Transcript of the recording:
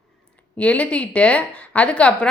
எழுதிட்டு அதுக்கப்புறம்.